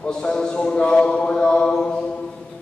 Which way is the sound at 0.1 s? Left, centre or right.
Centre.